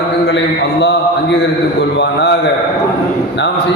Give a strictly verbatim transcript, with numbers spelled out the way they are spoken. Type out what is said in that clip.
வணக்கங்களையும் அல்லாஹ் அங்கீகரித்துக் கொள்வானாக. நாம்.